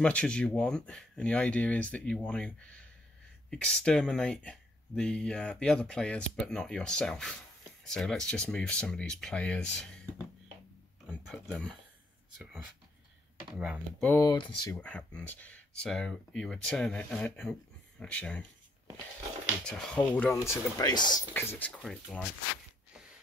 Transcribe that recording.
Much as you want, and the idea is that you want to exterminate the other players, but not yourself. So let's just move some of these players and put them sort of around the board and see what happens. So you would turn it, and actually I need to hold on to the base because it's quite light.